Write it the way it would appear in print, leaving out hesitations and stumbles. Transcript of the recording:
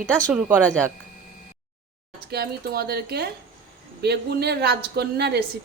এটা শুরু করা যাক। আজকে আমি তোমাদেরকে বেগুনের রাজকন্যা রেসিপি।